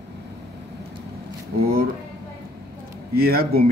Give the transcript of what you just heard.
और ये है गोमी।